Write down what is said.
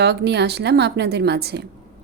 Blog নিয়ে আসলাম আপনাদের মাঝে।